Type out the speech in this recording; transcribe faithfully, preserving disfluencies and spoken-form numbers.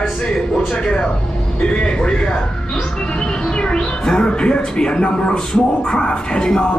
I see it. We'll check it out. B B eight, what do you got? There appear to be a number of small craft heading our